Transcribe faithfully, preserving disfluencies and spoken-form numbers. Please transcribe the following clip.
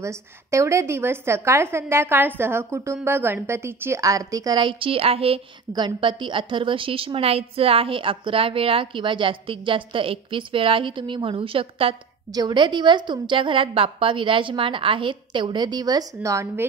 तेवढे दिवस सकाळ संध्याकाळ सहकुटुंब गणपतीची आरती करायची आहे. गणपती अथर्वशीर्ष म्हणायचं आहे अकरा वेळा किंवा जास्तीत जास्त एकवीस वेळाही तुम्ही म्हणू शकतात. जेवढे दिवस तुमच्या घरात बाप्पा विराजमान आहेत तेवढे दिवस नॉनव्हेज.